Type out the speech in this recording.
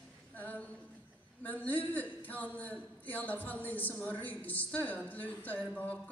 Men nu kan i alla fall ni som har ryggstöd luta er bak.